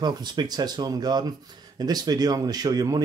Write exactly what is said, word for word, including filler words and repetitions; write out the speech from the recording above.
Welcome to Big Ted's Home and Garden. In this video I'm going to show you a money